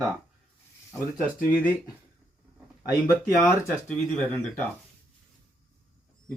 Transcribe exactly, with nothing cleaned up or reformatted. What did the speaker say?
അപ്പോൾ ഇത് ചെസ്റ്റ് വീതി അമ്പത്തി ആറ് ചെസ്റ്റ് വീതി വരുന്നുണ്ട് കേട്ടോ.